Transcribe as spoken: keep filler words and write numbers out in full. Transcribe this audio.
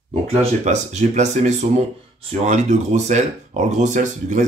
Donc là, j'ai placé mes saumons sur un lit de gros sel. Alors le gros sel, c'est du